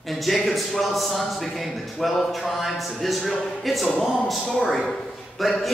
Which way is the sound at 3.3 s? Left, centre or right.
Centre.